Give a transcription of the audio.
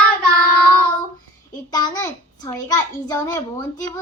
Go! 일단은 저희가 이전에 모은 띠부.